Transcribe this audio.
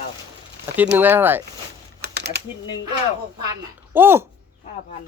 อาทิตย์หนึ่งได้เท่าไหร่ อาทิตย์หนึ่งก็ 5-6 พันอ่ะ โอ้ 5,000